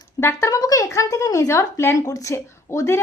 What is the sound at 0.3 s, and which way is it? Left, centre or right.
Speech, left.